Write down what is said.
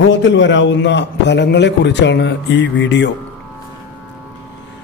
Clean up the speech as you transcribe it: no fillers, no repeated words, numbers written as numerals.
അനുഭവത്തിൽ വരാവുന്ന ഫലങ്ങളെക്കുറിച്ചാണ് ഈ വീഡിയോ.